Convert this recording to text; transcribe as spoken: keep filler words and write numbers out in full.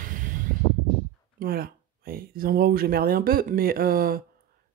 Voilà. Ouais, des endroits où j'ai merdé un peu, mais euh,